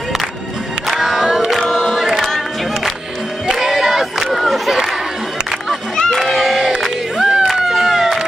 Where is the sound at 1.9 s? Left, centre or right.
Centre.